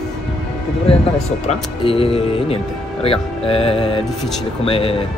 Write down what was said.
Che dovrei andare sopra e niente, raga, è difficile come.